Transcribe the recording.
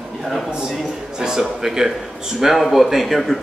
Il y en a pas beaucoup. C'est ça. Fait que souvent, on va tanker un peu.